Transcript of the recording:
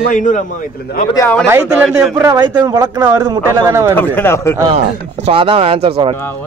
இன்னொரு அம்மா வயித்துல இருந்து. வயித்துல இருந்து எப்படிடா வயித்துல பொளக்குனா வருது? முட்டையில தானே வருது. சோ அதான் ஆன்சர் சொல்றேன்.